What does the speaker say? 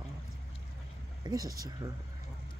I guess it's a her.